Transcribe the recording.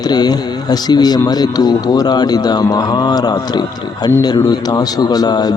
ಹಸಿವೆ ಮರೆತು ಹೋರಾಡಿದ ಮಹಾರಾತ್ರಿ. 12 ತಾಸುಗಳ.